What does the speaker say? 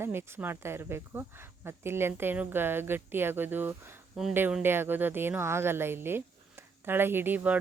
Mix ಮಾಡ್ತಾ ಇರಬೇಕು. ಮತ್ತು ಇಲ್ಲಿ ಅಂತ ಏನು ಗಟ್ಟಿ ಆಗೋದು, ಉಂಡೆ ಉಂಡೆ ಆಗೋದು ಅದೇನೂ ಆಗಲ್ಲ. ಇಲ್ಲಿ ತಳ ಹಿಡಿಬಾರ್ದು.